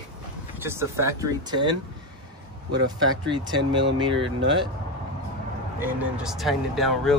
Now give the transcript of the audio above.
Just a factory 10 with a factory 10 millimeter nut, and then just tighten it down real